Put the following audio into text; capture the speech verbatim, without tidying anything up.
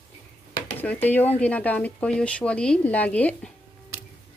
So, ito yung ginagamit ko usually, lagi.